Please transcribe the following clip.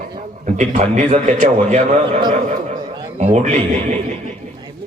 आणि ती फांदी जर त्याच्या वजानं मोडली.